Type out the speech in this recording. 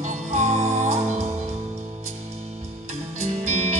Uh-huh.